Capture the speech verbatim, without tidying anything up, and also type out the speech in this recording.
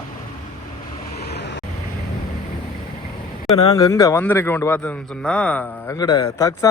இப்போ நாங்கள் எங்கே வந்திருக்கோம் பார்த்தோம்னு சொன்னால் எங்களோட தக்ஸா.